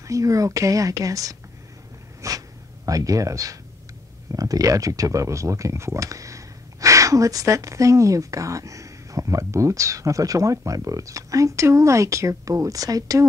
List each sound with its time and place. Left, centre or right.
0.0 s speech: right
2.2 s a sound: right
4.3 s speech: right